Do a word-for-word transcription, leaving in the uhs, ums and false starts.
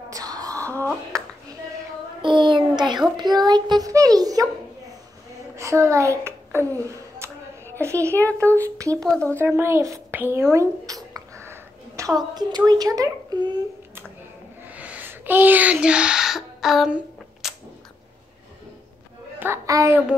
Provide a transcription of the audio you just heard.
Talk. And I hope you like this video. So like, um, if you hear those people, those are my parents talking to each other. Mm. And, um, but I